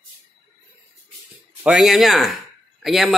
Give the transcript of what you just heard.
Rồi anh em nhá. Anh em.